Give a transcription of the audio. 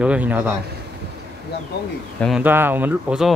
游客平交道。 2公里。对啊，我说。